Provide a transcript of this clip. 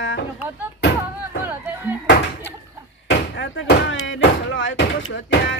À, ta cái này để sửa lại cũng có sửa tiền.